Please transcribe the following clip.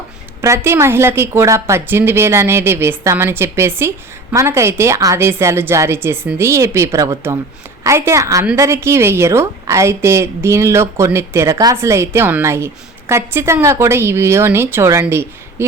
ప్రతి మహిళకి కూడా 18,000 అనేది వేస్తామని చెప్పేసి మనకైతే ఆదేశాలు జారీ చేసింది ఏపీ ప్రభుత్వం. అయితే అందరికీ వెయ్యరు. అయితే దీనిలో కొన్ని తిరకాసులు అయితే ఉన్నాయి. ఖచ్చితంగా కూడా ఈ వీడియోని చూడండి.